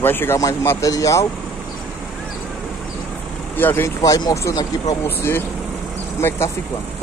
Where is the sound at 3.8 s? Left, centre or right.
Left.